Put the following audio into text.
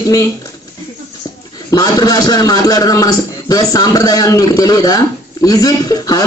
Me? మాతృభాషలో మాట్లాడడం మన దేశ సాంప్రదాయాన్ని నీకు తెలియదా? Is it? How?